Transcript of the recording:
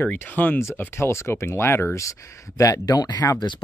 Carry tons of telescoping ladders that don't have this.